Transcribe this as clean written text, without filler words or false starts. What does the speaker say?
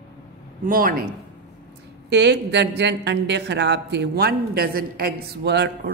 Morning. एक दर्जन अंडे खराब थे। One dozen eggs were.